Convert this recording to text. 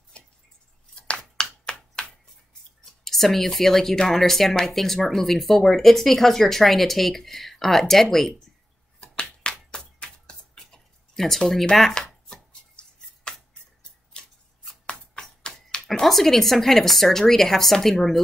Some of you feel like you don't understand why things weren't moving forward. It's because you're trying to take dead weight. And it's holding you back. I'm also getting some kind of a surgery to have something removed.